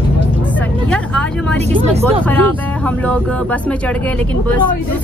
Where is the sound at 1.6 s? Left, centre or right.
Right.